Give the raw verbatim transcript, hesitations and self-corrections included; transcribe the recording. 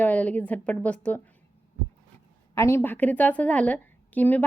जेवायला लगेच झटपट बसतो. आणि भाकरीचं असं झालं की मी.